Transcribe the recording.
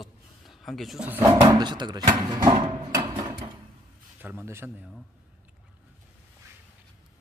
한 개 주워서 만드셨다 그러시는데 잘 만드셨네요.